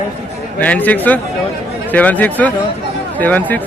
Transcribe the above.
967676.